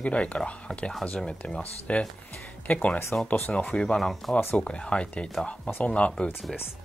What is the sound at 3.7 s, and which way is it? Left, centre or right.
Speech, left.